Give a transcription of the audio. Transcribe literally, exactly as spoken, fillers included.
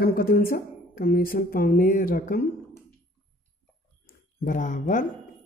रकम कति हुन्छ? कमिसन पाउने रकम बराबर।